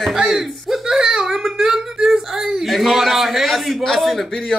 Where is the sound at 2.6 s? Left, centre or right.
Centre.